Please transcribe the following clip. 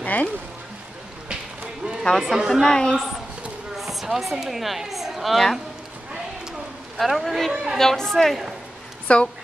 And tell us something nice. Tell us something nice. Yeah. I don't really know what to say. So.